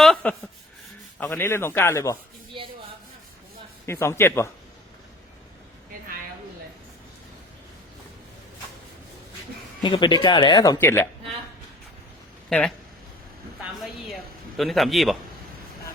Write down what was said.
เอาคันนี้เล่นสงกรานต์เลยบ่ กินเบียร์ดีกว่าครับผมว่า นี่27บ่ ให้ทายครับรุ่นเลย นี่ก็เป็นเดก้าแล้ว27แหละ นะ ใช่ไหม 320ครับ ตัวนี้320บ่